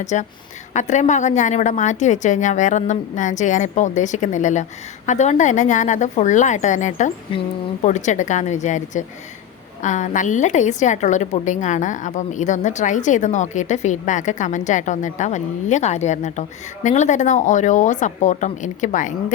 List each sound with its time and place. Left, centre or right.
0.0 s a woman's voice: left